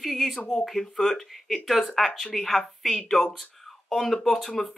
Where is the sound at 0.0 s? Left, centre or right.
Centre.